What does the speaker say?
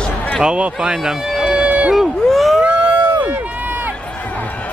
Oh, we'll find them. Woo!